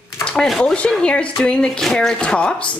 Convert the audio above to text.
And Ocean here is doing the carrot tops.